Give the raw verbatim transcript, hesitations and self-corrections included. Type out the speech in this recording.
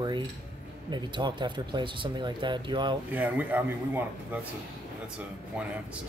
Where he maybe talked after plays or something like that. Do you all? Yeah, and we, I mean, we want to, that's a, that's a point of emphasis.